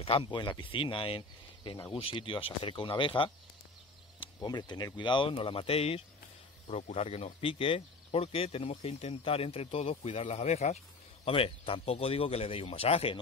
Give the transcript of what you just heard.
Campo, en la piscina, en algún sitio se acerca una abeja, pues hombre, tener cuidado, no la matéis, procurar que no os pique, porque tenemos que intentar entre todos cuidar las abejas. Hombre, tampoco digo que le deis un masaje, ¿no?